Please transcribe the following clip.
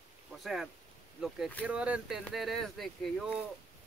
O sea, lo que quiero dar a entender es de que yo